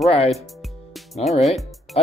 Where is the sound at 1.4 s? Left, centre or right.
Centre.